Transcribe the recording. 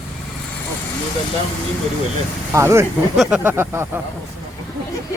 ഇതെല്ലാം ഇനിയും വരുമല്ലേ? അത് വരും.